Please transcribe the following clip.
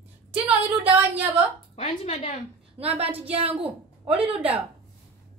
Tina, oli ludda wa, nnyabo? Wangi, madamu. Ŋŋamba nti jangu. Oli ludda wa?